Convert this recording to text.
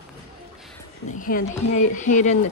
And I hand Hayden the